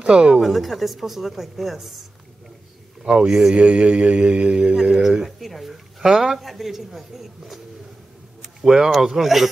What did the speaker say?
But look how this is supposed to look like this. Oh, yeah. My feet, are you? Huh? You're not videotaping my feet. Well, I was going to get a